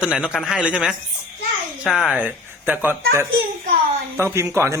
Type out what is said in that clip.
ตัวไหนน้องกันให้เลยใช่ไหม ใช่ ใช่ แต่ก่อน ต้อง แต่ พิมพ์ก่อน ต้องพิมพ์ก่อนใช่ไหม